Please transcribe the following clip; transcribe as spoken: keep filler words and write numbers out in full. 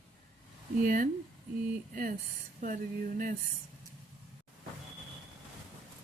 N E S, forgiveness.